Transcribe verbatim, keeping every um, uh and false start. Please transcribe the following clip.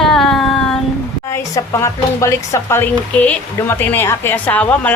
Ay, sa pangatlong balik sa palengke, dumating na yung aking asawa.